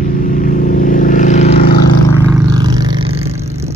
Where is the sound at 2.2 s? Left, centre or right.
Centre.